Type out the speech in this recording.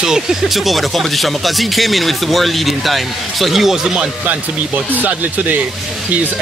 took over the competition because he came in with the world leading time, so he was the man to beat. But sadly today, he's